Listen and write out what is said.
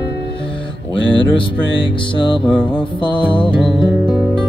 Winter, spring, summer, or fall.